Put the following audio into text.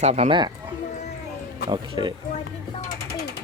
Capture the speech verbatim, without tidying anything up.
ศัพท์หาแม่ โอเค กลัวที่โต้ปีก